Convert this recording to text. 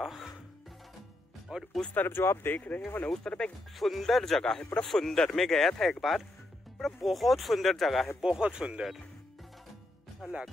और उस तरफ जो आप देख रहे हो ना, उस तरफ एक सुंदर जगह है, पूरा सुंदर। मैं गया था एक बार, पूरा बहुत सुंदर जगह है, बहुत सुंदर।